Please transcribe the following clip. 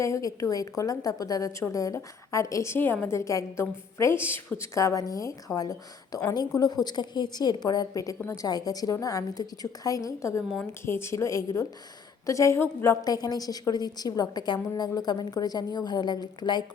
যাই হোক, একটু ওয়েট করলাম, তারপর দাদা চলে এলো আর এসেই আমাদেরকে একদম ফ্রেশ ফুচকা বানিয়ে খাওয়ালো। তো অনেকগুলো ফুচকা খেয়েছি, এরপরে আর পেটে কোনো জায়গা ছিল না। আমি তো কিছু খাইনি, তবে মন খেয়েছিল এগরোল। তো যাই হোক, ব্লগটা এখানেই শেষ করে দিচ্ছি। ব্লগটা কেমন লাগলো কমেন্ট করে জানিও, ভালো লাগলে একটু লাইক।